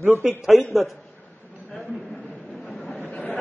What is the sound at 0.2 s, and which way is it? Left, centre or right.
Speech, centre.